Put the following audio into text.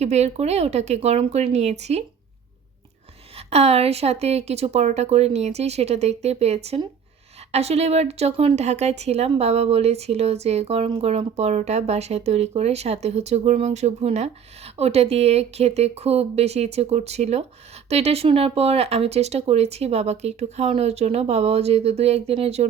বের করে ওটাকে গরম করে নিয়েছি, আর সাথে কিছু পরোটা করে নিয়েছি, সেটা দেখতে পেয়েছেন। আসলে এবার যখন ঢাকায় ছিলাম বাবা বলেছিল যে গরম গরম পরোটা বাসায় তৈরি করে সাথে হচ্ছে গরুর মাংস ভুনা, ওটা দিয়ে খেতে খুব বেশি ইচ্ছে করছিল। তো এটা শোনার পর আমি চেষ্টা করেছি বাবাকে একটু খাওয়ানোর জন্য। বাবাও যেহেতু দু একদিনের জন্য।